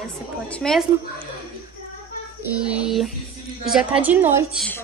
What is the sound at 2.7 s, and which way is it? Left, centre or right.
A woman's voice, centre.